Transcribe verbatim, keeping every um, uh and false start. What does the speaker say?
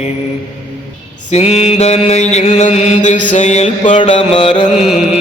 சிந்தனை இழந்து செயல்பட மறந்து.